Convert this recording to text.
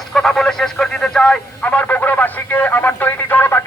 কথা বলে শেষ করে দিতে চাই। আমার বগুড়াবাসীকে, আমার তৈরি জনতাকে।